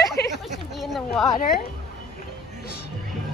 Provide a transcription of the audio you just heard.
Pushing me in the water.